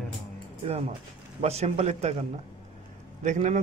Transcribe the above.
इधर मार, बस सिंपल इतना करना। देखने में।